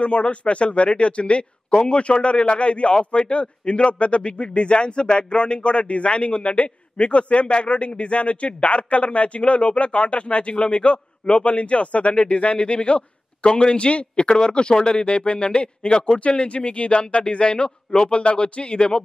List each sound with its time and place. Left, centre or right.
0.0 s a man's voice: left